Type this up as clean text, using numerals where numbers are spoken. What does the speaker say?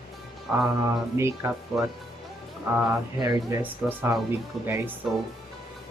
Makeup ko at hairdress ko sa wig ko, guys. So,